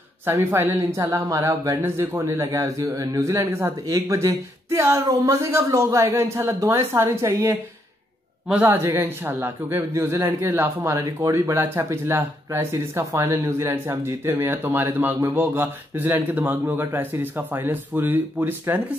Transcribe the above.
Semifinal इंशाल्लाह हमारा Wednesday को होने लगा है न्यूजीलैंड के साथ 1 बजे। तैयार रहो, मजे का व्लॉग आएगा इंशाल्लाह, दुआएं सारी चाहिए, मजा आ जाएगा इंशाल्लाह। क्योंकि न्यूजीलैंड के खिलाफ हमारा रिकॉर्ड भी बड़ा अच्छा, पिछला ट्राई सीरीज का फाइनल न्यूजीलैंड से हम जीते हुए हैं, तो हमारे दिमाग में वो होगा, न्यूजीलैंड के दिमाग में होगा ट्राई सीरीज का फाइनल पूरी पूरी स्ट्रेंथ के।